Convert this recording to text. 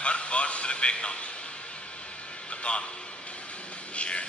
हर बार सिर्फ एक नाम सुना, कतान।